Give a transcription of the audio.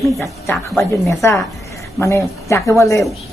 চা খাবার যে নেশা, মানে যাকে বলে।